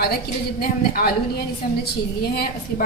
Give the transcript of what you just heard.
आधा किलो जितने हमने आलू लिए हैं जिसे हमने छील लिए हैं। उसके बाद।